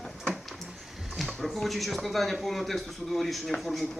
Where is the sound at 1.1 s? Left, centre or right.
Centre.